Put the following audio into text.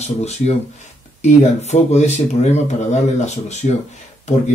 Solución, ir al foco de ese problema para darle la solución, porque